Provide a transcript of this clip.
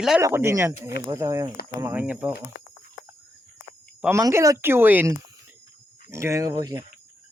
Kilala ko din yan. Hindi po tayo yun. Pamangkin niya po ako. Pamangkin o tiyuhin? Tiyohin ko po siya.